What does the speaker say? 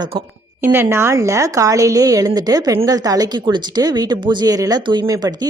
நடக்கும். இந்த நாளில் காலையிலே எழுந்துட்டு பெண்கள் தலைக்கு குளிச்சுட்டு வீட்டு பூஜை அறையில தூய்மைப்படுத்தி.